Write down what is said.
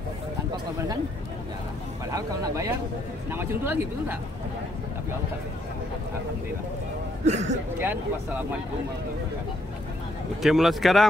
Tanpa korbankan jalan. Padahal kalau nak bayar, nak macam tu lagi, betul tak? Tapi Allah tak bayar. Alhamdulillah. Sekian, wassalamualaikum warahmatullahi wabarakatuh. Okey, mula sekarang.